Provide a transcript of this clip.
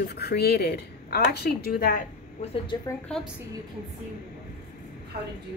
You've created. I'll actually do that with a different cup so you can see how to do.